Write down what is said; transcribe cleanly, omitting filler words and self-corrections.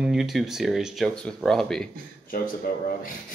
YouTube series, Jokes with Robbie. Jokes about Robbie.